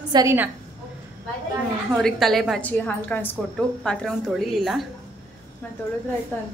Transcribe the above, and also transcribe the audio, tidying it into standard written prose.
ಸರಿನಾ? ಅವ್ರಿಗೆ ತಲೆ ಬಾಚಿ ಹಾಲು ಕಾಯಿಸ್ಕೊಟ್ಟು ಪಾತ್ರೆ ಒಂದು ತೊಳಿಲಿಲ್ಲ, ಮತ್ತು ತೊಳೆದ್ರೆ ಆಯ್ತು ಅಂತ.